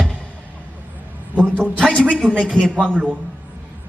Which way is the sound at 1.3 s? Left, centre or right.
Right.